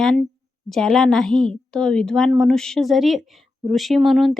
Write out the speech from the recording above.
ज्याला नाही तो विद्वान मनुष्य जरी ऋषी म्हणून.